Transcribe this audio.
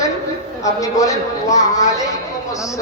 আপনি বলেন ওয়া আলাইকুম।